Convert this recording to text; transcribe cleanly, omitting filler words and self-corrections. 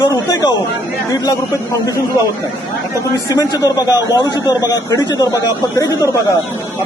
घर होतंय का हो? 1.5 लाख रुपये फाउंडेशन सुद्धा होत नाही. आता तुम्ही सिमेंटचे दर बघा, वाळूचे दर बघा, खडीचे दर बघा, पत्र्याचे दर बघा.